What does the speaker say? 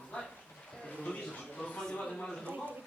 Не знаю. До відома. Правоохоронні органи мали вже давно.